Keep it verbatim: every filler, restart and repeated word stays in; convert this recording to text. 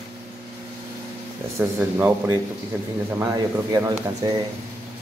Este es el nuevo proyecto que hice el fin de semana. Yo creo que ya no alcancé.